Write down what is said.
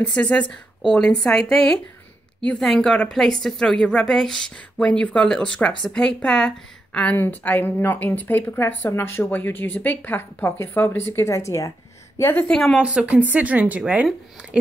Scissors all inside there. You've then got a place to throw your rubbish when you've got little scraps of paper, and I'm not into papercraft, so I'm not sure what you'd use a big pocket for, but it's a good idea. The other thing I'm also considering doing is